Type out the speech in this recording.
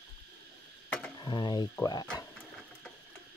Hai quả.